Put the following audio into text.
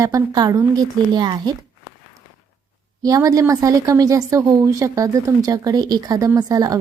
आपण काढून घेतलेले आहेत. यामधले मसाले कमी जास्त होऊ शकतात. जर तुमच्याकडे एखादा मसाला.